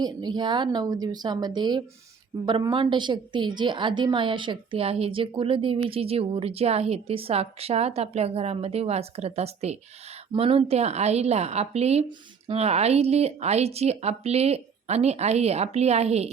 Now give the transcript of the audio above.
ह्या 9 दिवसामध्ये ब्रह्मांड शक्ती, जी आदिमाया शक्ती आहे, जे कुलदेवीची जी ऊर्जा आहे, ती साक्षात आपल्या घरामध्ये वास करत असते. म्हणून त्या आईला आपली आईची आपली आणि आई आपली आहे.